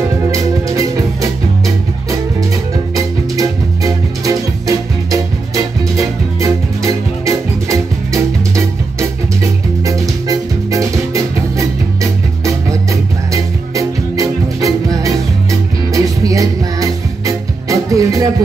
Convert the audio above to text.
A nagy pipás, a nagy dumás, és mi egymás a térdre.